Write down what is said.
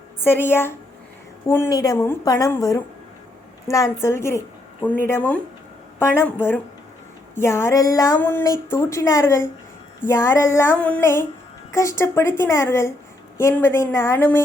சரியா? உன்னிடமும் பணம் வரும். நான் சொல்கிறேன், உன்னிடமும் பணம் வரும். யாரெல்லாம் உன்னை தூற்றினார்கள், யாரெல்லாம் உன்னை கஷ்டப்படுத்தினார்கள் என்பதை நானுமே.